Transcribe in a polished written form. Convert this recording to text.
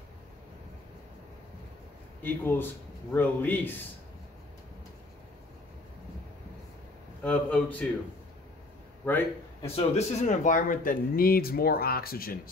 equals release of O2, right? And so this is an environment that needs more oxygen.